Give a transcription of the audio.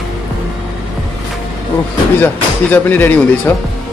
Pizza पनि ready हुँदैछ।